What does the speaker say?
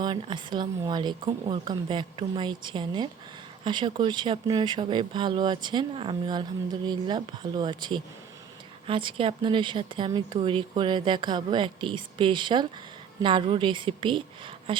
আসসালামু আলাইকুম, welcome back to my channel. আশা করছি আপনারা সবাই ভালো আছেন। আমিও আলহামদুলিল্লাহ ভালো আছি। আজকে আপনাদের সাথে আমি তৈরি করে দেখাবো একটি স্পেশাল নাড়ু রেসিপি।